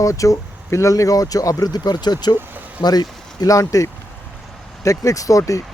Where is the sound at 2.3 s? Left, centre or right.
Left.